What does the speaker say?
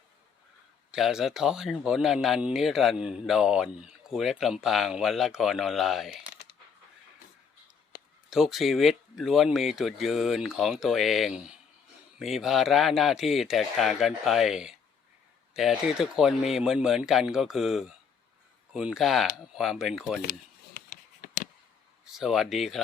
จะสะท้อนผลอนันต์นิรันดรครูเล็กลำปางวันละกรออนไลน์ ทุกชีวิตล้วนมีจุดยืนของตัวเอง มีภาระหน้าที่แตกต่างกันไป แต่ที่ทุกคนมีเหมือนๆกันก็คือ คุณค่าความเป็นคน สวัสดีครับ